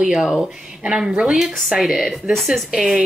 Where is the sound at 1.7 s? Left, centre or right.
Centre.